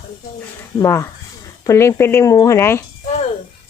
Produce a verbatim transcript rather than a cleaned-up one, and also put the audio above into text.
บ่เพิ่นเลี้ยงเป็ดเลี้ยงหมูหั่นไหน เออ